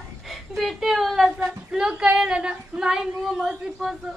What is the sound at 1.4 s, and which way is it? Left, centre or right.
Female singing, centre.